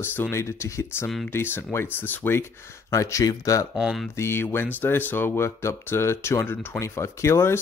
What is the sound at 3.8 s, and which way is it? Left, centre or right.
Speech, centre.